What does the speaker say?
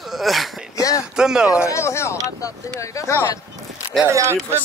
Ja. Den der vej. Her. Her. Ja, lige præcis.